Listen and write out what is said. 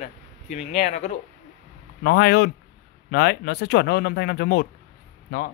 Thì mình nghe nó có độ nó hay hơn. Đấy, nó sẽ chuẩn hơn âm thanh 5.1. Đó.